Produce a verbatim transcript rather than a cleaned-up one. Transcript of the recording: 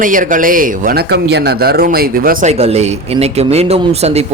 நேயர்களே வணக்கம். என தருமை விவசாயிகளே, இன்னைக்கு மீண்டும் சந்திப்போம்.